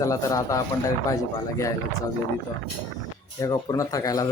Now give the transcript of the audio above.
चला तर आता आपण डायरेक्ट भाजीपाला घ्यायला जाऊया तिथं. एका पूर्ण थकायला.